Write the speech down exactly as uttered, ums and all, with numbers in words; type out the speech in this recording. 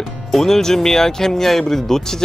오늘 준비한 캠리 하이브리드 놓치지